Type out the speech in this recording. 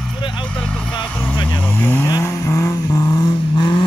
Które auta tylko dwa okrążenia robią, nie?